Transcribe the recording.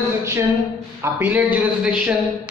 Jurisdiction, appellate jurisdiction.